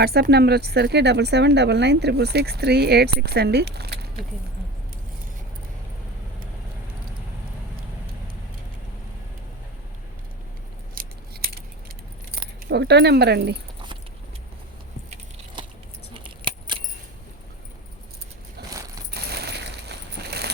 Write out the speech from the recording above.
WhatsApp number వచ్చేసరికి 7799666386 అండి. ఒకటో నెంబర్ అండి.